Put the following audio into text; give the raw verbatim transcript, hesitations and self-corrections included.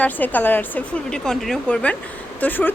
আছে, কালার আছে, full video continue করবেন। তো শুরু।